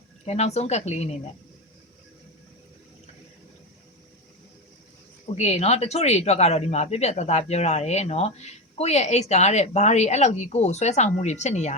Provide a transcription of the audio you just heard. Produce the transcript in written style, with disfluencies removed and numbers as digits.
ကဲနောက်ဆုံးကတ်ကလေးအနေနဲ့ Okay နော်တချို့တွေအတွက်ကတော့ဒီမှာပြပြတသားပြောရတယ်နော်ကိုယ့်ရဲ့ ex ကတဲ့ဘာတွေအဲ့လောက်ကြီးကိုယ့်ကိုဆွဲဆောင်မှုတွေဖြစ်နေရ။